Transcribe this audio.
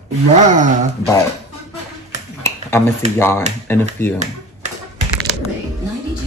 But I'm gonna see y'all in a few.